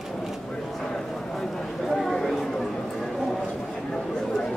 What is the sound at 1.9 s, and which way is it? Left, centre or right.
Chatter, centre.